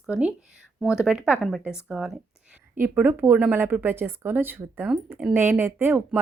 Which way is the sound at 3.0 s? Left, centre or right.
Right.